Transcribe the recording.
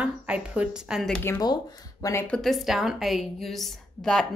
I put and the gimbal. When I put this down, I use that.